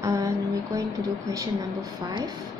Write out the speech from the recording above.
And we're going to do question number 5.